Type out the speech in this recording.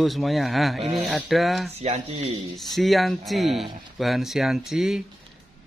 Semuanya. Nah, ini ada Sianci. Sianci, bahan sianci.